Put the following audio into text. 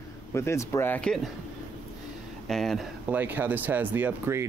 With its bracket, and I like how this has the upgrade.